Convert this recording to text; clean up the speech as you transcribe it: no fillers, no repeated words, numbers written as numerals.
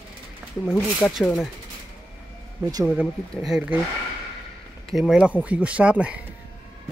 Máy hút bụi Karcher này, Metro hay là cái máy lọc không khí của Sharp này.